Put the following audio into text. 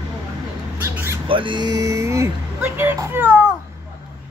빨리.